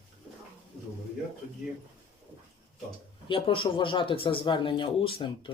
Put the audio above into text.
Добре, я тоді так. Я прошу вважати це звернення усним.